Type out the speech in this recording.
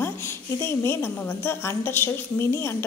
இதையுமே நம்ம வந்து under shelf, mini under